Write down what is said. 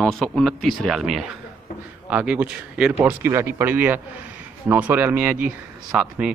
929 रियाल में है। आगे कुछ एयरपॉड्स की वैरायटी पड़ी हुई है, 900 रियाल में है जी। साथ में।